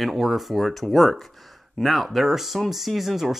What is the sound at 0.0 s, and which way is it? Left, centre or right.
Speech, centre.